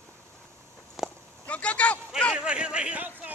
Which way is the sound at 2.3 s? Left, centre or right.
Centre.